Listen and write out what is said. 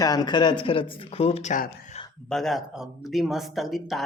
छान, खरंच खरंच खूप छान. बघा, अगदी मस्त, अगदी.